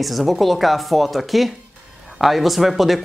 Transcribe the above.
Eu vou colocar a foto aqui, aí você vai poder